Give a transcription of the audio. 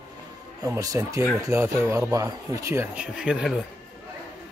عمر سنتين وثلاثة وأربعة هيك يعني. شوف شقد حلوة.